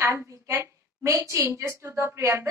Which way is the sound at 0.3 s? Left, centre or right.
Right.